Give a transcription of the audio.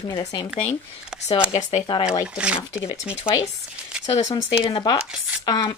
Me the same thing. So I guess they thought I liked it enough to give it to me twice. So this one stayed in the box.